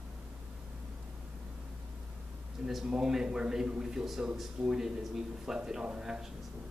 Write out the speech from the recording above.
In this moment where maybe we feel so exploited as we've reflected on our actions, Lord.